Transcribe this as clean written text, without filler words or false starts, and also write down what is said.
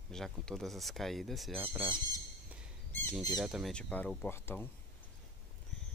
Já com todas as caídas, já para vir diretamente para o portão.